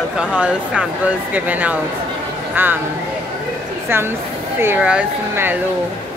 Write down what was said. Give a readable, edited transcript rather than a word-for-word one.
Alcohol samples given out. Some Sarah's Mellow.